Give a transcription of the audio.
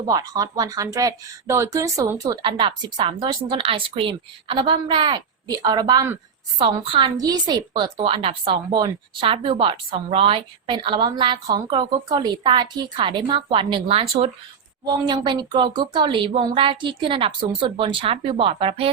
Billboard Hot 100 โดยขึ้นสูงสุดอันดับ 13 ด้วยซิงเกิล Ice Cream อัลบั้มแรก The Album 2020 เปิดตัวอันดับ 2 บนชาร์ต Billboard 200 เป็นอัลบั้มแรกของเกิร์ลกรุ๊ปเกาหลีใต้ที่ขายได้มากกว่า 1 ล้านชุด วงยังเป็นเกิร์ลกรุ๊ปเกาหลีวงแรกที่ขึ้นอันดับสูงสุดบนชาร์ตบิลบอร์ดประเภท